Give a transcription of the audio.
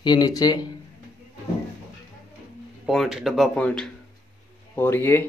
ये नीचे पॉइंट, डब्बा पॉइंट, और ये।